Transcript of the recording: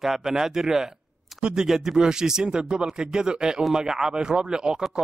Banaadir. Guddiga dib u heshiisiinta gobolka Gedo ee uu magacaabay Rooble oo ka.